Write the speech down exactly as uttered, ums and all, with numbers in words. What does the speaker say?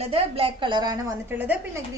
Black കളറാണ് വന്നിട്ടുള്ളത്. പിന്നെ.